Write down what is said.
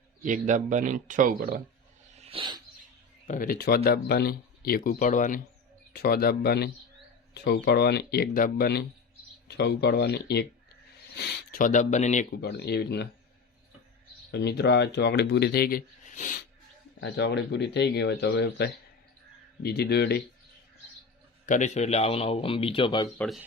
એક દાબવાની, છ ઉપાડવાની, પછી છ દાબવાની, એક ઉપાડવાની, છ દાબવાની, છ ઉપાડવાની, એક દાબવાની, છ ઉપાડવાની, એક, છ દાબવાની ને એક ઉપાડવાની, એવી રીતના. તો મિત્રો, આ ચોકડી પૂરી થઈ ગઈ. આ ચોકડી પૂરી થઈ ગઈ હોય તો હવે આપણે બીજી દોરડી કરીશું, એટલે આવું આવું આમ બીજો ભાગ પડશે.